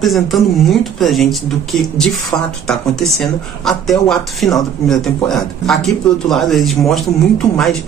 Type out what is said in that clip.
Apresentando muito pra gente do que de fato está acontecendo até o ato final da primeira temporada. Aqui, por outro lado, eles mostram muito mais.